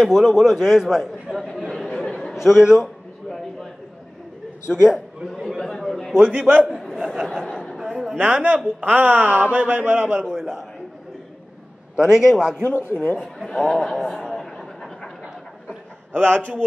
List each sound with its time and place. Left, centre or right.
0.0 s a man's voice: centre
2.0 s chatter: centre
2.3 s a man's voice: centre
4.6 s a man's voice: centre
5.6 s chatter: centre
6.1 s a man's voice: centre
8.2 s speech: right
10.2 s a man's voice: centre
12.1 s a man's voice: centre
12.6 s speech: left
13.6 s a sound: centre
16.1 s speech: right